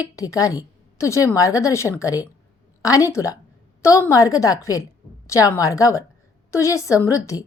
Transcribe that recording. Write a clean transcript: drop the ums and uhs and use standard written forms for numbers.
ठिकाणी तुझे मार्गदर्शन करेन आणि तुला तो मार्ग दाखवेल ज्या मार्गावर तुझी समृद्धी.